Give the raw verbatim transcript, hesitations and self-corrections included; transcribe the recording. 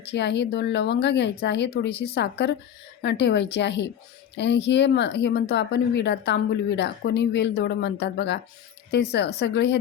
आहे, दोन लवंगा घ्यायचं आहे, थोडीशी साखर ठेवायची आहे. हे म हे म्हणतो आपण विडा, तांबूल विडा, कोणी वेलदोड म्हणतात बघा. ते स सगळे हे.